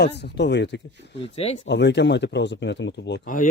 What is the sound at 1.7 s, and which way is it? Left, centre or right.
Speech, left.